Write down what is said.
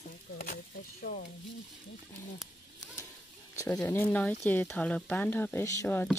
Cho nên nói chị thọ lợ bán thôi bé xua.